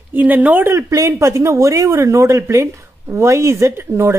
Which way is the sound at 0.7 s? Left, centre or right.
Right.